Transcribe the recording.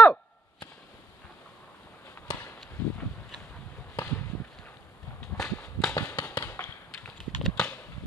Go!